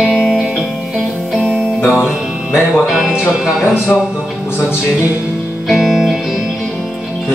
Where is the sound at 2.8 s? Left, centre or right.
Centre.